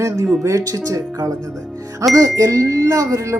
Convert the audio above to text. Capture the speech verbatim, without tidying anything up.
നീ ഉപേക്ഷിച്ച് കളഞ്ഞത്? അത് എല്ലാവരിലും.